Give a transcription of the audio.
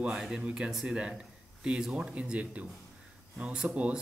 Y, then we can say that T is what? Injective. Now suppose.